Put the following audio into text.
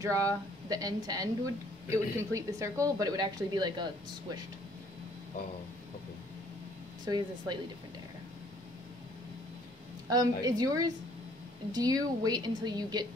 Draw the end to end, it would complete the circle, but it would actually be like a squished. Oh, okay. So he has a slightly different error. Is yours, do you wait until you get